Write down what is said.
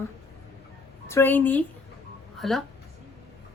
Trainee. Hala?